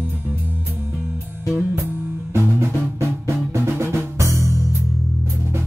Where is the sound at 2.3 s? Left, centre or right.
Right.